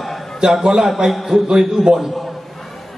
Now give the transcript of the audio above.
จากโคราชไปสุรินทร์อุบล